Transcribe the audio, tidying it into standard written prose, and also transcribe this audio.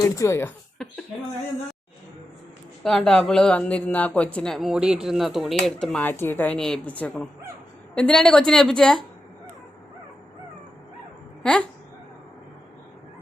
പേടിച്ചു പോയോ? അതുകൊണ്ട് അവള് വന്നിരുന്ന ആ കൊച്ചിനെ മൂടിയിട്ടിരുന്ന തുണിയെടുത്ത് മാറ്റിയിട്ട് അതിനെ ഏൽപ്പിച്ചേക്കണു. എന്തിനാണ് കൊച്ചിനെ ഏൽപ്പിച്ചേ? ഏ?